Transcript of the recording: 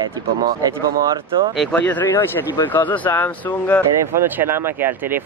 È tipo morto. E qua dietro di noi c'è tipo il coso Samsung. E là in fondo c'è Lama che ha il telefono.